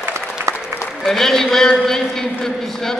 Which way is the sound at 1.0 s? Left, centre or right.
Centre.